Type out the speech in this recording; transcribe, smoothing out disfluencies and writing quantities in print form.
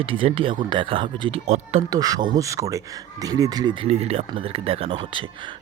ডিজাইনটি এখন দেখা হবে, যেটি অত্যন্ত সহজ করে ধীরে ধীরে ধীরে ধীরে আপনাদেরকে দেখানো হচ্ছে।